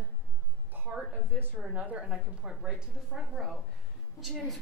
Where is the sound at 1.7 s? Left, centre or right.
Right.